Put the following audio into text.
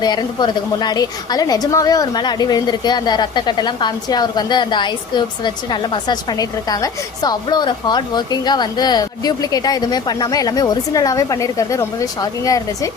இறந்து போகிறதுக்கு முன்னாடி. அதில் நிஜமாவே அவர் மேலே அடி விழுந்திருக்கு. அந்த ரத்த கட்டெல்லாம் காமிச்சு அவருக்கு வந்து அந்த ஐஸ் கியூப்ஸ் வச்சு நல்லா மசாஜ் பண்ணிட்டு இருக்காங்க. ஸோ அவ்வளோ ஒரு ஹார்ட் ஒர்க்கிங்காக வந்து டூப்ளிகேட்டாக எதுவுமே பண்ணாமல் எல்லாமே ஒரிஜினலாகவே பண்ணியிருக்கிறது ரொம்பவே ஷாக்கிங்காக இருந்துச்சு.